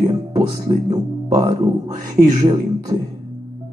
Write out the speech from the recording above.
Poslednju paru i želim te.